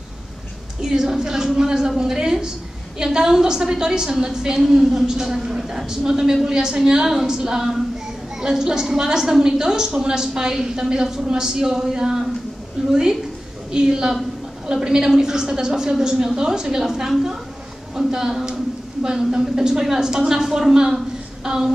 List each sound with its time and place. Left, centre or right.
0.8 s a woman's voice: centre